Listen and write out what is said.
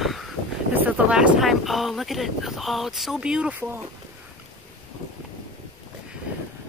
This is the last time. Oh, look at it. Oh, it's so beautiful.